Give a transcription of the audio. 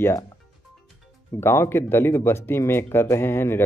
गांव के दलित बस्ती में कर रहे हैं।